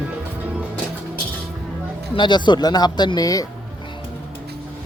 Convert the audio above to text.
น่าจะสุดแล้วนะครับเส้นนี้